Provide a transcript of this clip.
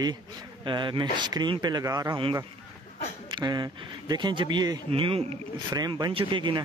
मैं स्क्रीन पे लगा रहा हूँ। देखें जब ये न्यू फ्रेम बन चुकेगी ना।